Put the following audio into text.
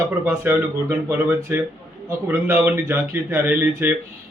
પાસે આવેલું ગોવર્ધન પર્વત છે. આખું વૃંદાવનની ઝાંખી ત્યાં રહેલી છે.